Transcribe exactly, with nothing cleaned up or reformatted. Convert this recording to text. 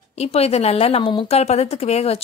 இப்போ இதை நல்லா நம்ம முக்கால் பதத்துக்கு வேக வச்சு.